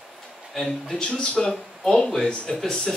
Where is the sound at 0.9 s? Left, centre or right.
Left.